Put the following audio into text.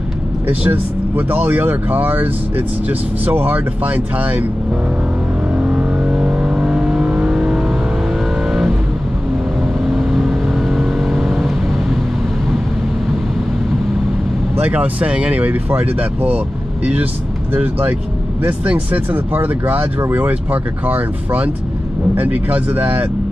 It's just, with all the other cars, it's just so hard to find time. Like I was saying anyway, before I did that pull, this thing sits in the part of the garage where we always park a car in front, and because of that,